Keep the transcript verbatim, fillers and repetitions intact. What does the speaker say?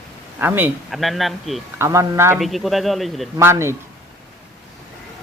আমি। আপনার নাম কি? আমার নাম এদিকে কোথায় যাওয়া লইছিলেন? মানিক।